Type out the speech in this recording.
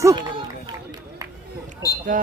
자.